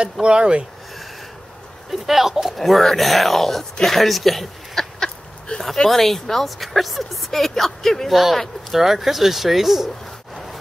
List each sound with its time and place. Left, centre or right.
0.0 s speech: right
1.9 s a woman's voice: centre
5.5 s a sound: left
5.9 s a woman's voice: centre
8.7 s a woman's voice: centre